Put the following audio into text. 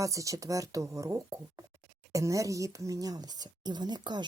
24-го року енергії помінялися. І вони кажуть,